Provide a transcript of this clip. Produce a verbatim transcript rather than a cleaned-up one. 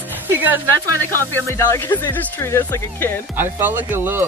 He goes, that's why they call it Family Dollar, because they just treat us like a kid. I felt like a little.